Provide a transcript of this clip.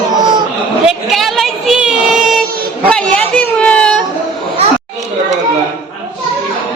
দেখা লাইছি, পাইয়া দিব।